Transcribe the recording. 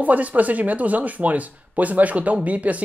Vou fazer esse procedimento usando os fones, pois você vai escutar um bip assim.